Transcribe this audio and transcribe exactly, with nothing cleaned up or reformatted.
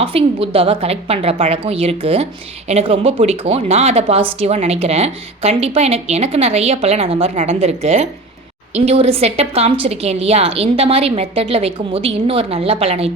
லாஃபிங் புத்தாவை collect பண்ணுற பழக்கம் இருக்குது. எனக்கு ரொம்ப பிடிக்கும். நான் அதை பாசிட்டிவாக நினைக்கிறேன். கண்டிப்பாக எனக்கு எனக்கு நிறைய பலன் அந்த மாதிரி நடந்திருக்கு. இங்கே ஒரு செட்டப் காமிச்சிருக்கேன் இல்லையா, இந்த மாதிரி மெத்தடில் வைக்கும்போது இன்னொரு நல்ல பலனை.